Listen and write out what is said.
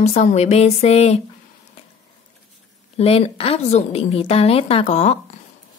Song với BC. Lên áp dụng định lý Thales ta có.